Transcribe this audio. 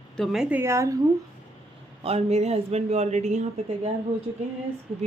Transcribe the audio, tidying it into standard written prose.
तो मैं तैयार हूँ और मेरे हस्बैंड भी ऑलरेडी यहाँ पे तैयार हो चुके हैं। स्कूबी।